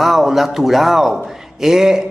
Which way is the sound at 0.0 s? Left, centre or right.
Centre.